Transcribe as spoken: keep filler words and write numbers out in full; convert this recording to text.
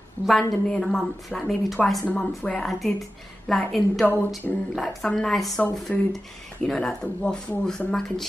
Randomly in a month, like maybe twice in a month, where I did like indulge in like some nice soul food, you know, like the waffles, the mac and cheese.